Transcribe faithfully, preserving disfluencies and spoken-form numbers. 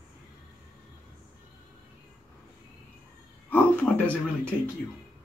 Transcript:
How far does it really take you?